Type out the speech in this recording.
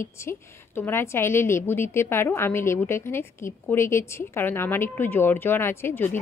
নিচ্ছি। তোমরা চাইলে লেবু দিতে পারো, আমি লেবুটা এখানে স্কিপ করে গেছি কারণ আমার একটু জ্বর জ্বর আছে, যদি।